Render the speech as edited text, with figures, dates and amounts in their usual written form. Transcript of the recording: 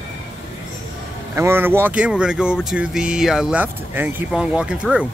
And we're going to walk in, we're going to go over to the left and keep on walking through.